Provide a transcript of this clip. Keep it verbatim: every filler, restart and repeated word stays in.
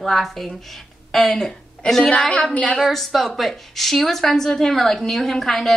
Laughing. And, and he and I have me never spoke, but she was friends with him or like knew him kind of.